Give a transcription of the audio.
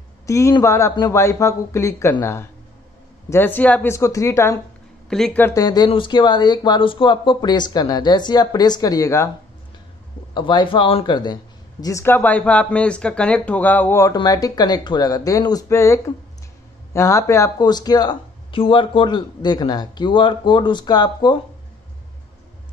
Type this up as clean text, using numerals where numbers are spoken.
3 बार अपने वाईफाई को क्लिक करना है। जैसे ही आप इसको 3 टाइम क्लिक करते हैं, then उसके बाद एक बार उसको आपको प्रेस करना है। जैसे ही आप प्रेस करिएगा, वाईफाई ऑन कर दें। जिसका वाईफाई आप में इसका कनेक्ट होगा वो ऑटोमेटिक कनेक्ट हो जाएगा। Then उस पर एक यहाँ पे आपको उसके QR code देखना है। QR code उसका आपको।